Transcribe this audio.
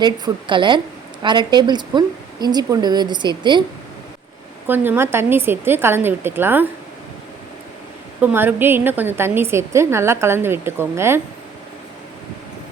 Red food colour, அரை table spoon இஞ்சி பூண்டு விழுது சேர்த்து கொஞ்சமாக தண்ணி சேர்த்து கலந்து விட்டுக்கலாம். இப்போ மறுபடியும் இன்னும் கொஞ்சம் தண்ணி சேர்த்து நல்லா கலந்து விட்டுக்கோங்க.